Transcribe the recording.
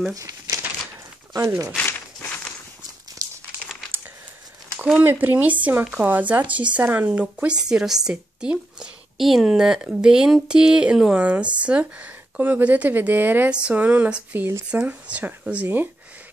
Allora, come primissima cosa ci saranno questi rossetti in 20 nuance. Come potete vedere sono una sfilza, cioè così.